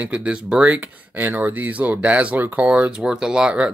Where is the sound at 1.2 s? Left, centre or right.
Right.